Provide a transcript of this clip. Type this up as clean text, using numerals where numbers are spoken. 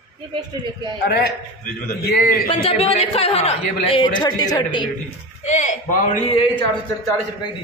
ये पेस्ट्री लेके आए। अरे ये पंजाबी में लिखा है ना, ये ब्लैक छोटी छोटी। बावड़ी ये 440 रुपए की।